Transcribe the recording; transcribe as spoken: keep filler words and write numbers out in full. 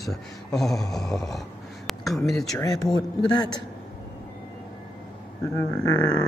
Oh, miniature airport. Look at that.